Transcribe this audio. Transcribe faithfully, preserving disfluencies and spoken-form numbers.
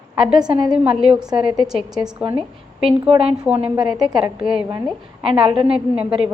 Address అనేది మళ్ళీ ఒకసారి అయితే చెక్ చేసుకోండి. Pin code and phone number అయితే కరెక్ట్గా ఇవ్వండి. And alternative number ఇవ్వండి.